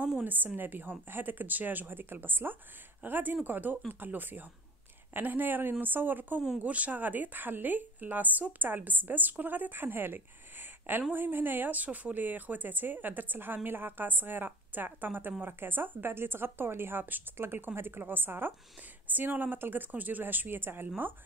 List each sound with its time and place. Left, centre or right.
0.2 s a woman's voice: right